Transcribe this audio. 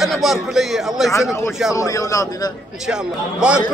أنا باركوا لي، الله يسلمكم ان شاء الله. يا أولادنا ان شاء الله. باركوا.